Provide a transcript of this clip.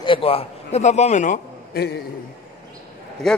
အဲကွာ သားသွားမယ်နော်။ အေးအေး။ တကယ်။